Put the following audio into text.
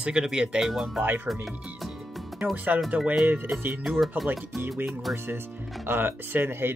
This is going to be a day one buy for me, easy. You know, side of the wave is the New Republic E-Wing versus Shin.